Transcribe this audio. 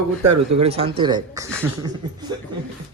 ઉતારું તું ઘડી શાંતિ રાખ.